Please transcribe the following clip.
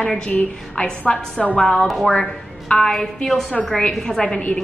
Energy, I slept so well, or I feel so great because I've been eating.